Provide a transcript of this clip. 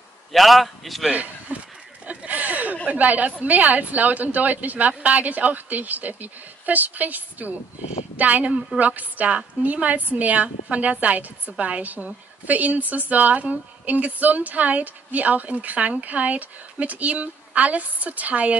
Ja, ich will. Und weil das mehr als laut und deutlich war, frage ich auch dich, Steffi. Versprichst du, deinem Rockstar niemals mehr von der Seite zu weichen, für ihn zu sorgen, in Gesundheit wie auch in Krankheit, mit ihm alles zu teilen?